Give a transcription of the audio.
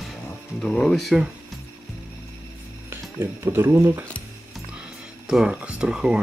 Давалися як подарунок. Так, страхування.